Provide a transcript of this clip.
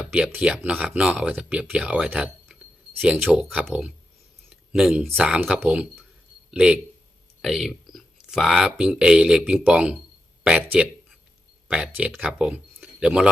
เปรียบเทียบเนาะครับเนาะเอาไว้ถ้าเปรียบเทียบเอาไว้ถ้า เสี่ยงโชคครับผม13ครับผม เลขไอ้ ฝาปิงเอเลขปิงปอง87 87ครับผมเดี๋ยวมา